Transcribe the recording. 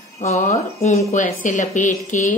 और ऊन को ऐसे लपेट के।